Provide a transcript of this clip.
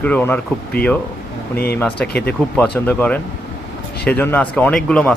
করে ওনার খুব প্রিয়, উনি এই মাছটা খেতে খুব পছন্দ করেন, সেজন্য আজকে অনেকগুলো মাছ।